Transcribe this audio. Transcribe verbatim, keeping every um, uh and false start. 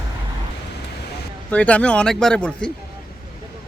তো এটা আমি অনেকবারে বলছি।